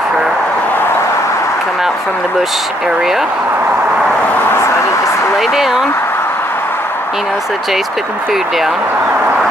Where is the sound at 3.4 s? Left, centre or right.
Right.